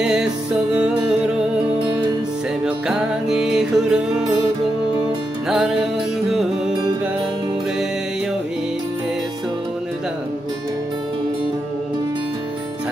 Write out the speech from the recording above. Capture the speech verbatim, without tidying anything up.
속으론 새벽강이 흐르고 나는 그 강물에 여인 내 손을 담그고.